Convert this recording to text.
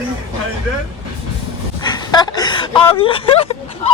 Abi.